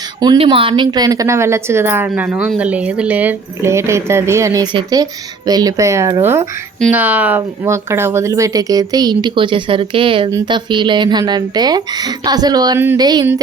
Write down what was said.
ఉండి morning train కన్నా వెళ్ళొచ్చు కదా అన్నాను. ఇంకా లేదు లేట్ అవుతుంది అనేసి అయితే వెళ్ళిపోయారు. ఇంకా అక్కడ వదిలిపెట్టేకైతే ఇంటికి వచ్చేసరికి ఎంత ఫీల్ అయినానంటే అసలు వన్ డే ఇంత.